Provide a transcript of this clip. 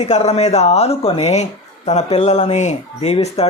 కర్ర మీద ఆనుకొని తన పిల్లలని దీవిస్తాడు.